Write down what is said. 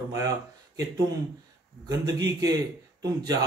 फरमाया कि तुम गंदगी के, तुम।